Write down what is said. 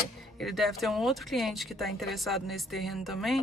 Ele deve ter um outro cliente que está interessado nesse terreno também.